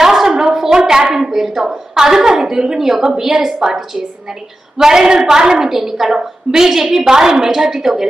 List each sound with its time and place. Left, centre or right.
0.0 s a sound: centre
0.8 s hands: centre
1.1 s a woman's voice: centre
5.6 s a woman's voice: centre